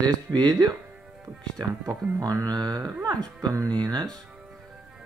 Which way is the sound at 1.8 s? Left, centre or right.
Right.